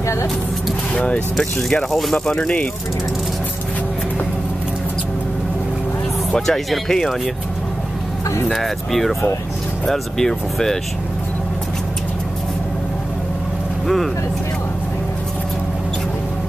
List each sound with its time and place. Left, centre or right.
0.0 s speech: left
0.9 s speech: left
1.3 s speech: centre
2.1 s speech: centre
6.3 s speech: centre
8.5 s speech: centre